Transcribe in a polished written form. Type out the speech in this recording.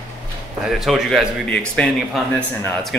I told you guys we'd be expanding upon this, and it's going